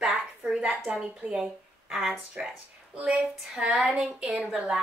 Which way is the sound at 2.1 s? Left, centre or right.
Centre.